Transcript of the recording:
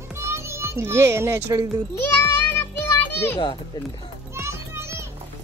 ये है नेचुरली दूध।